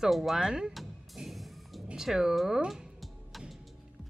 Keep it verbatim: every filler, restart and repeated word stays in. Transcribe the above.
So one, two,